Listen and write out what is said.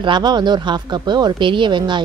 ரவை வந்து ஒரு ஹாஃப் கப்பு, ஒரு பெரிய வெங்காயம்.